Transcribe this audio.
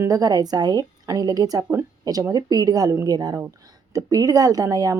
बंद करायचा आहे आणि लगेच आपण याच्यामध्ये पीठ घालून घेणार आहोत. तर पीठ घालताना या.